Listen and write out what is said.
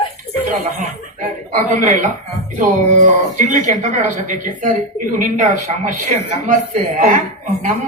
ಇದ್ರಲ್ಲ, ತೊಂದ್ರೆ ಇಲ್ಲ. ಇದು ತಿನ್ಲಿಕ್ಕೆ ಅಂತ ಬೇಡ ಸದ್ಯಕ್ಕೆ. ಸರಿ. ಇದು ನಿಂದ ಸಮಸ್ಯೆ ಅಂತ. ಸಮಸ್ಯೆ ನಮ್ಮ.